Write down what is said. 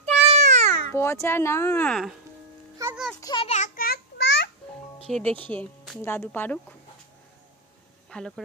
পচা না, খেয়ে দেখিয়ে দাদু পারুক ভালো করে।